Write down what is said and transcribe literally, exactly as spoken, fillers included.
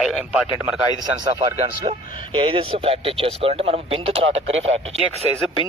Important మనకు ఐదు sense of ఆర్గాన్స్లో ఏది ప్రాక్టీస్ చేసుకోవాలంటే మనం బిందు త్రాటక్రియ ప్రాక్టీస్ ఎక్సర్సైజ్. బిందు.